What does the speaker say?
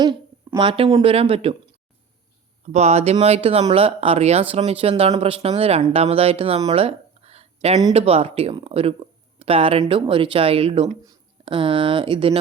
മാറ്റം കൊണ്ടുവരാൻ പറ്റും. അപ്പോൾ ആദ്യമായിട്ട് നമ്മൾ അറിയാൻ ശ്രമിച്ചു എന്താണ് പ്രശ്നം. രണ്ടാമതായിട്ട് നമ്മൾ രണ്ട് പാർട്ടിയും, ഒരു പാരൻറ്റും ഒരു ചൈൽഡും ഇതിനെ.